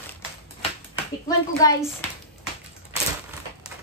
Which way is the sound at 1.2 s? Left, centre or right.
Centre.